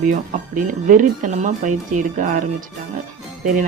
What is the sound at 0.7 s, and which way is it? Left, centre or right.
Speech, right.